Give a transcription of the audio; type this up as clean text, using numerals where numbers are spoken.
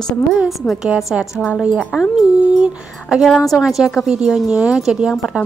Semua semoga sehat selalu ya, amin. Oke, langsung aja ke videonya. Jadi yang pertama